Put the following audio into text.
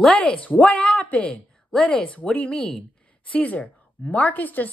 Lettuce, what happened? Lettuce, what do you mean? Caesar, Marcus just